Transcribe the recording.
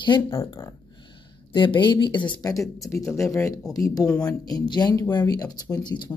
Ken Urker. Their baby is expected to be delivered or be born in January of 2020.